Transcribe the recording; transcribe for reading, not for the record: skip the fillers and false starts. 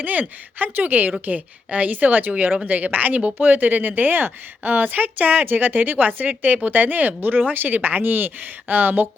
한쪽에 이렇게 있어가지고 여러분들에게 많이 못 보여드렸는데요. 살짝 제가 데리고 왔을 때보다는 물을 확실히 많이 먹고.